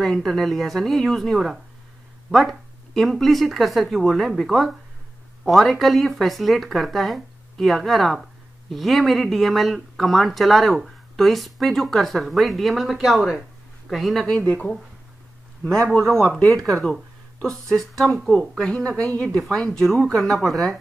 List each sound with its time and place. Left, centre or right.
0.0 s speech: centre
14.4 s speech: centre
16.0 s speech: centre
16.3 s speech: centre
18.9 s speech: centre